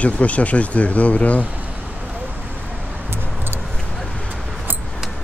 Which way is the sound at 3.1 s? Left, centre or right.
Right.